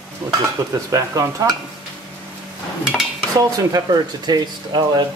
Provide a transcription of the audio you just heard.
We'll just put this back on top. Salt and pepper to taste. I'll add